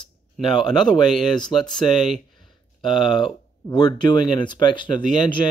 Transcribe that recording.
Now, another way is, let's say we're doing an inspection of the engine.